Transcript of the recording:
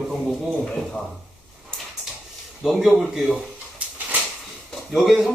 거고 네, 다. 넘겨볼게요. 여기는.